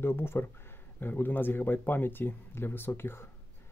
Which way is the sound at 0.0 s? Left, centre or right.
Left.